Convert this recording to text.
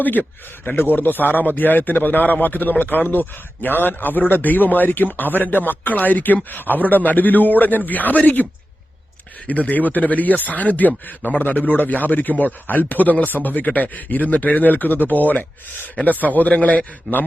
സംഭവിക്കും. 2 കൊരിന്ത്യർ 6-ാം അധ്യായത്തിന്റെ 16-ാം വാക്യത്തിൽ നമ്മൾ കാണുന്നു, ഞാൻ അവരുടെ ദൈവമായിരിക്കും, അവരെന്റെ മക്കളായിരിക്കും, അവരുടെ നടുവിലൂടെ ഞാൻ വ്യാപരിക്കും. ഇന്ന് ദൈവത്തിന്റെ വലിയ സാന്നിധ്യം നമ്മുടെ നടുവിലൂടെ വ്യാപരിക്കുമ്പോൾ അത്ഭുതങ്ങൾ സംഭവിക്കട്ടെ. ഇരുന്നിട്ട് എഴുന്നേൽക്കുന്നത് പോലെ. എന്റെ സഹോദരങ്ങളെ,